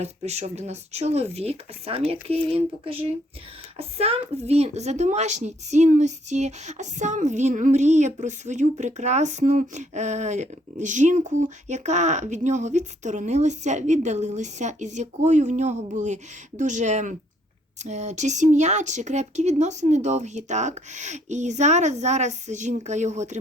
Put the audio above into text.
Прийшов до нас чоловік, а сам який він, покажи. А сам він за домашні цінності, а сам він мріє про свою прекрасну жінку, яка від нього відсторонилася, віддалилася, і з якою в нього були дуже чи сім'я, чи крепкі відносини довгі, так. І зараз жінка його тримає.